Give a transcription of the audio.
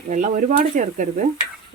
വെള്ളം ഒരുപാട് ചേർക്കരുത്.